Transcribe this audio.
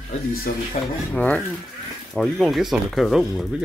I need something to cut it open. All right. Oh, you gonna get something to cut it open with. We